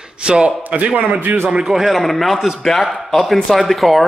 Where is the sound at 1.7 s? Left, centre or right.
Centre.